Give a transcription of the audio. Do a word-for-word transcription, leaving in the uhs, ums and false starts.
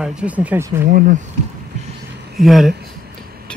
All right, just in case you're wondering, you got it.